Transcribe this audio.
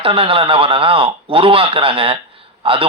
பட்டணங்களை என்ன பண்ணாங்க, உருவாக்குறாங்க. அது.